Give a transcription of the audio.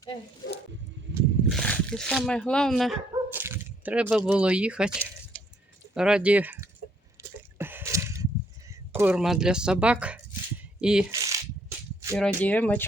І саме головне, треба було їхати ради корма для собак і ради Емочки.